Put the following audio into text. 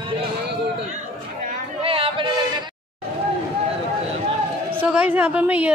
So guys यहाँ पे मैं।